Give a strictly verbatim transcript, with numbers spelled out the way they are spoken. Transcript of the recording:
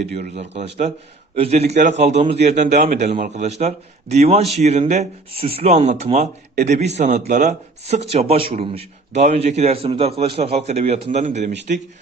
Ediyoruz arkadaşlar. Özelliklere kaldığımız yerden devam edelim arkadaşlar. Divan şiirinde süslü anlatıma, edebi sanatlara sıkça başvurulmuş. Daha önceki dersimizde arkadaşlar halk edebiyatında ne demiştik?